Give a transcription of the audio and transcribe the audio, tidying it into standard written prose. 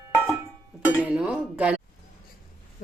ఇప్పుడు నేను.